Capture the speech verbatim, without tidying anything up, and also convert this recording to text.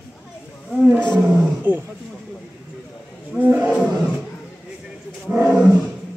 ओ।